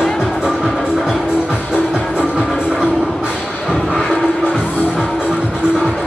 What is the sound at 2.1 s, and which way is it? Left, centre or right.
Music, centre.